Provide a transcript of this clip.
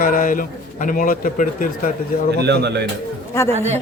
ആരായാലും അനുമോൾ ഒറ്റപ്പെടുത്തിയ ഒരു സ്ട്രാറ്റജി അവിടെ എല്ലാം നല്ലതിന്. അതെ.